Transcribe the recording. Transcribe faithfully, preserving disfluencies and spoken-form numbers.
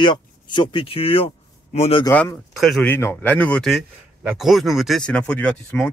Sur piqûre, monogramme, très joli. Non, la nouveauté, la grosse nouveauté, c'est l'infodivertissement.